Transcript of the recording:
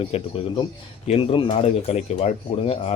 கேட்டுக்கொள்கின்றோம். என்றும் நாடக கலைக்கு வாய்ப்பு கொடுங்க.